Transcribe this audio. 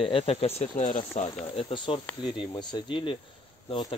Это кассетная рассада. Это сорт Клери мы садили. Вот.